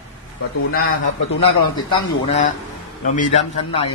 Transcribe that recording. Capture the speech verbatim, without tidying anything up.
ประตูหน้าครับ ประตูหน้ากำลังติดตั้งอยู่นะฮะเรามี damp ชั้นใน